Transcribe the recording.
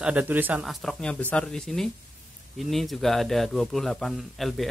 Ada tulisan Astrox-nya besar di sini. Ini juga ada 28 lbs.